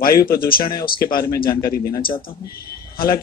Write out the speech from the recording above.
वायु प्रदूषण है उसके बारे में जानकारी देना चाहता हूँ। हालांकि।